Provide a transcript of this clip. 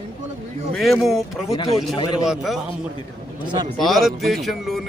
మేము ప్రభుత్వం వచ్చిన తర్వాత భారతదేశంలోని.